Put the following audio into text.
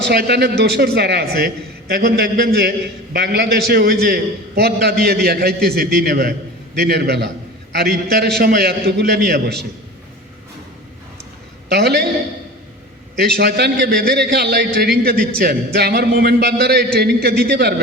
শয়তানের দোসর যারা আছে, এখন দেখবেন যে বাংলাদেশে ওই যে পর্দা দিয়ে দিয়ে খাইতেছে দিনের বেলা, আর ইফতারের সময় এতগুলো নিয়ে বসে। তাহলে এই শয়তানকে বেঁধে রেখে আল্লাহ এই ট্রেনিংটা দিচ্ছেন যে আমার মোমেন বান্দারা এই ট্রেনিংটা দিতে পারবে।